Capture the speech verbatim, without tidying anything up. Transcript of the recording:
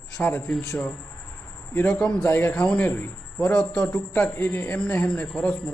সাড়ে তিনশো এরকম জায়গা খাউনেরই। পরে তো টুকটাক এই এমনে হেমনে খরচ।